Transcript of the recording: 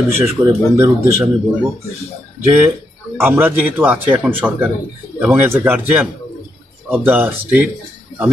বিশেষ করে বোনদের উদ্দেশ্যে আমি বলবো যে আমরা যেহেতু আছি এখন সরকারে এবং as a guardian of the state আমি।